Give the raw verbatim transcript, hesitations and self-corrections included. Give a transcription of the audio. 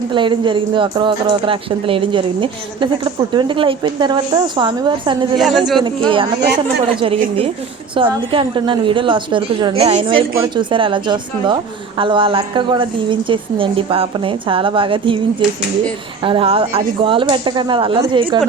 వేయడం జరిగింది. ఒకరు ఒకరు ఒకరు అక్షంతలు వేయడం జరిగింది. ప్లస్ ఇక్కడ పుట్టి వెంట్రుకలు అయిపోయిన తర్వాత స్వామివారి సన్నిధిలోనే తనకి అన్నప్రసన్న కూడా జరిగింది. సో అందుకే అంటున్నాను, వీడియో లాస్ట్ వరకు చూడండి. ఆయన వైపు కూడా చూసారు ఎలా చూస్తుందో. అలా వాళ్ళ అక్క కూడా దీవించేసిందండి పాపని, చాలా బాగా దీవించేసింది. అది అది గోల పెట్టకుండా, అది అల్లరి చేయకుండా.